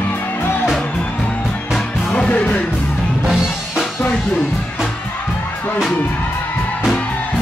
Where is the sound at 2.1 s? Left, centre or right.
Left.